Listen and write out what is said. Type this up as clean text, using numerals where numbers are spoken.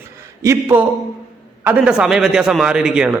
ഇപ്പോൾ അതിന്റെ സമയവ്യത്യാസം മാറിയിരിക്കുകയാണ്.